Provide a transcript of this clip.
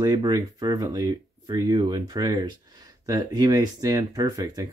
Laboring fervently for you in prayers, that he may stand perfect and